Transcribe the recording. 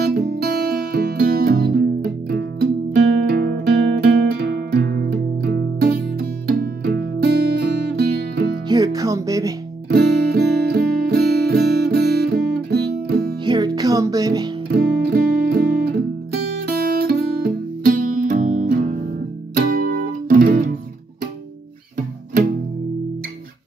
Here it come, baby. Here it come, baby.